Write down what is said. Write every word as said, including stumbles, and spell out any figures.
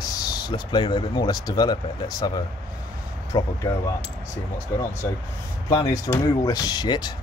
Let's play with it a bit more. Let's develop it. Let's have a proper go at seeing what's going on. So plan is to remove all this shit.